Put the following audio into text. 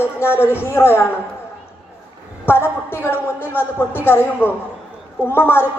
ഞാനൊരു ഹീറോയാണ്. പല കുട്ടികളും മുന്നിൽ വന്ന് പൊട്ടിക്കരയുമ്പോൾ ഉമ്മമാരെ.